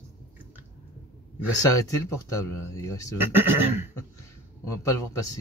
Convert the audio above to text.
Il va s'arrêter le portable, là. Il reste 20%. On va pas le voir passer.